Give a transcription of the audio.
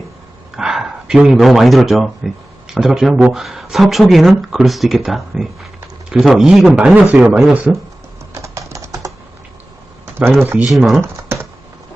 아, 비용이 너무 많이 들었죠. 예. 안타깝지만 뭐 사업 초기에는 그럴 수도 있겠다. 예. 그래서 이익은 마이너스예요. 마이너스. 마이너스 20만원.